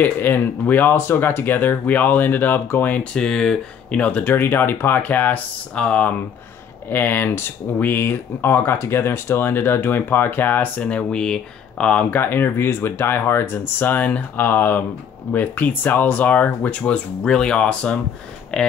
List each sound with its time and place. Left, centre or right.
0.0 s speech: left; by 18.7 s centre